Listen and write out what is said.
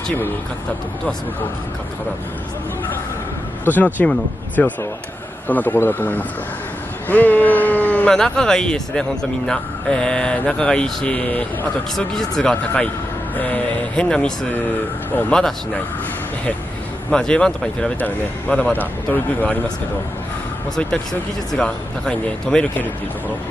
チームに勝ったってことはすごく大きかったかなと思います。今年のチームの強さはどんなところだと思いますか？まあ、仲がいいですね、本当みんな、仲がいいし、あと基礎技術が高い、変なミスをまだしない、まあ、J1 とかに比べたらね、まだまだ劣る部分はありますけど、まあ、そういった基礎技術が高いんで、止める蹴るっていうところ。